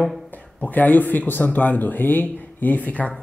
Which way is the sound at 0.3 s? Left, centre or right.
Left.